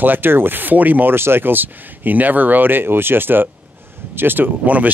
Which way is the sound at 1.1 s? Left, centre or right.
Right.